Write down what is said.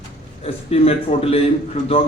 SP മെഡ്ഫോർട്ടിലെയും ഹൃദ്രോഗ.